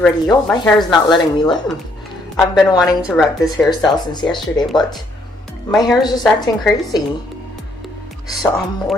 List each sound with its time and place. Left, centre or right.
0.0 s a woman's voice: centre
3.8 s speech: centre
5.7 s a woman's voice: centre
8.3 s speech: centre